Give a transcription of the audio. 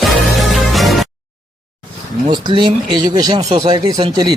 मुस्लिम education society संचलित.